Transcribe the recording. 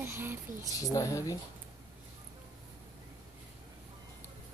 Heavy. She's not heavy?